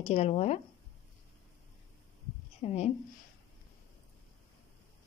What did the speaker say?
كده لورا. تمام.